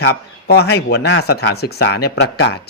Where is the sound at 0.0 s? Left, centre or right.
Left.